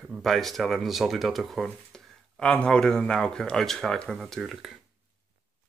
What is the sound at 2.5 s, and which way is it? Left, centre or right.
Speech, centre.